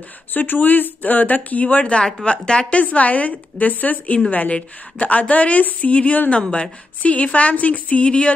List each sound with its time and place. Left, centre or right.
0.3 s speech: left
2.2 s speech: left
2.7 s a woman's voice: left
6.4 s speech: left
7.0 s a woman's voice: left